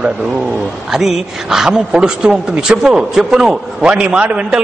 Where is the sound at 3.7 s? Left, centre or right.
Centre.